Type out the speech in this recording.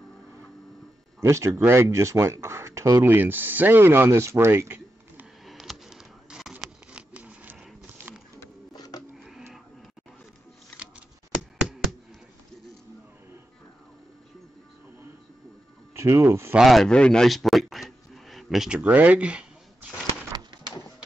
Mr. Greg just went totally insane on this break. 2 of 5. Very nice break, Mr. Greg.